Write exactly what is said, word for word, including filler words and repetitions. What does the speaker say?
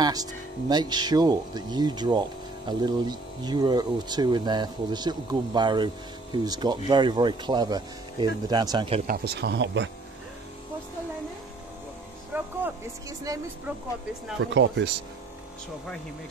Make sure that you drop a little euro or two in there for this little Gumbaru who's got very, very clever in the downtown Kato Paphos harbour. Πώς το λένε? Prokopis. His name is Prokopis now. Prokopis. So far he makes.